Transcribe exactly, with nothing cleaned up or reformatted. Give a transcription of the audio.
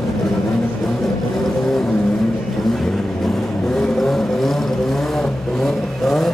(no speech)